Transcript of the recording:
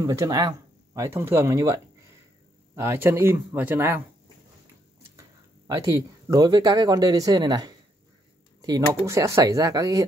Và chân out. Đấy, thông thường là như vậy. Đấy, chân in và chân out. Đấy, thì đối với các cái con DDC này này thì nó cũng sẽ xảy ra các cái hiện.